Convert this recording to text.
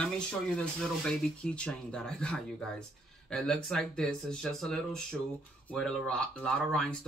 Let me show you this little baby keychain that I got, you guys. It looks like this. It's just a little shoe with a lot of rhinestones.